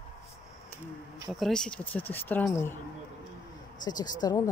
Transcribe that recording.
Покрасить вот с этой стороны. С этих сторон.